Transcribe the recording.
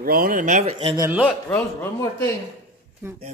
Ronan and Maverick. And then look, Rose, one more thing. And